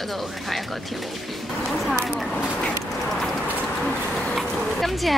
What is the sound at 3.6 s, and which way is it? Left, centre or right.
Bird, centre.